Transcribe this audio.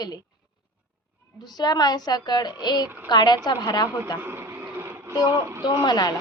दुसऱ्या माणसाकडे एक काड्याचा भारा होता. तो म्हणाला.